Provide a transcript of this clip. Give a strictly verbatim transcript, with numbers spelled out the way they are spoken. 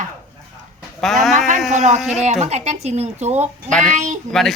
ป้า แล้วมาพันคอรอเคแดมันก็จังสิหนึ่งจุก บ้านนี้ ง่าย บ้านนี้